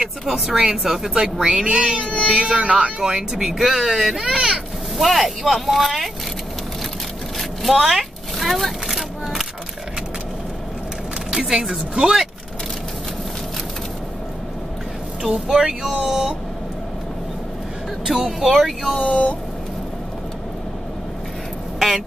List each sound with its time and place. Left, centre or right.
0.3 s speech: centre
4.9 s speech: centre
7.3 s vehicle: centre
7.9 s a sound: centre
11.4 s speech: centre
15.2 s speech: centre
18.0 s speech: centre
18.9 s speech: left
21.7 s a sound: centre